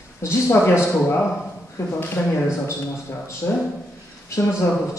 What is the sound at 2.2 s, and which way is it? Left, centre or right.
Speech, centre.